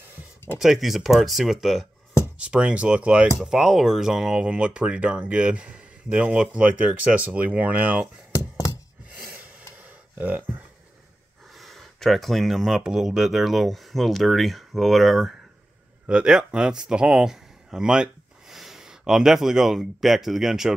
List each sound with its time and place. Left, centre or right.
0.6 s speech: centre
2.3 s speech: centre
9.3 s a sound: centre
11.5 s speech: centre
16.1 s speech: centre